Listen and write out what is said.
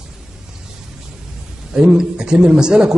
لكن المسألة.